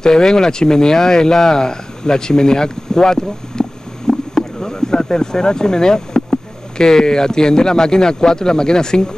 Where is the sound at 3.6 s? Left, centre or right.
Centre.